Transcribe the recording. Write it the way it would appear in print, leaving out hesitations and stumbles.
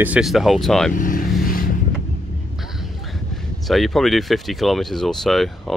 Assist the whole time. So you probably do 50 kilometers or so.